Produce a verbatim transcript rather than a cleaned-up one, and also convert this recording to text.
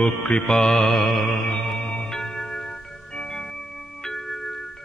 কৃপা।